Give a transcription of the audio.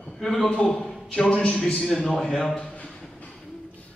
Who ever got told children should be seen and not heard?